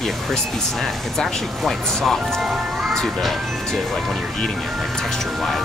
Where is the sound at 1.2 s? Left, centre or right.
Centre.